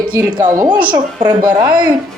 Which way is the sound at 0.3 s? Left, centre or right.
Right.